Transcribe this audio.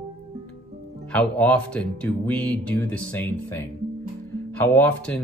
How often do we do the same thing? How often